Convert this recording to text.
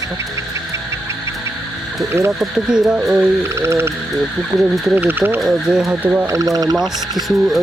তো এরা করতো কি, এরা ওই পুকুরের ভিতরে যেত, যে হয়তোবা মাছ কিছু।